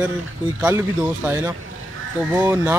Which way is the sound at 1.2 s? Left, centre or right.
Centre.